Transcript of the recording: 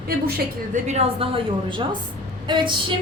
Ve bu şekilde biraz daha yoğuracağız. Evet, şimdi.